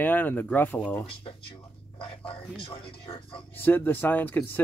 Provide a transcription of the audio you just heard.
And the Gruffalo. I respect you and I admire you, so I need to hear it from you. Sid the Science could sit.